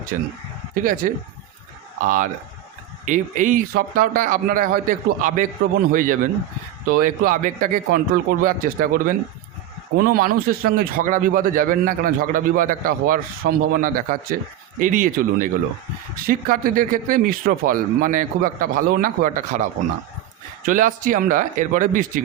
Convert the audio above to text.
ঠিক আছে। আর এই সপ্তাহটা আপনারা হয়তো একটু আবেগপ্রবণ হয়ে যাবেন, তো একটু আবেগটাকে কন্ট্রোল করবার চেষ্টা করবেন। কোনো মানুষের সঙ্গে ঝগড়া বিবাদে যাবেন না, কারণ ঝগড়া বিবাদ একটা হওয়ার সম্ভাবনা দেখাচ্ছে, এড়িয়ে চলুন এগুলো। শিক্ষার্থীদের ক্ষেত্রে মিশ্র ফল, মানে খুব একটা ভালোও না, খুব একটা খারাপও না। চলে আসছি আমরা এরপরে বৃশ্চিক।